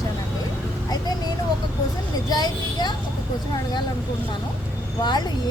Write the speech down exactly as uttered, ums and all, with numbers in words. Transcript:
వచ్చానండి. అయితే నేను ఒక క్వశ్చన్, నిజాయితీగా ఒక క్వశ్చన్ అడగాలనుకుంటున్నాను. వాళ్ళు.